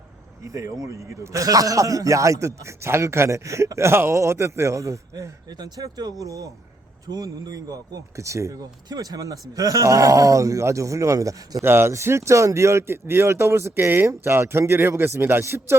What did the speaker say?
2대 0으로 이기도록. 야, 또 자극하네. 야, 어땠어요? 네, 일단 체력적으로 좋은 운동인 것 같고 그치. 그리고 팀을 잘 만났습니다. 아, 아주 훌륭합니다. 자, 실전 real doubles 게임. 자, 경기를 해보겠습니다. 10점.